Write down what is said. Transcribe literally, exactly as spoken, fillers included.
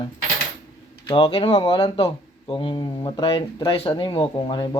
So okay naman, mao lang to. Kung matry try sa nimo kung ano.